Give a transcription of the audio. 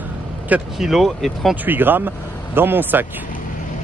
4 kg et 38 grammes dans mon sac.